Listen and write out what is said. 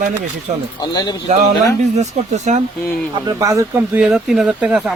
অনলাইনে বেশি চলে। অনলাইনে বেশি যারা অনলাইন বিজনেস করতে চান, আপনার বাজেট কম 2000-3000 টাকা আছে।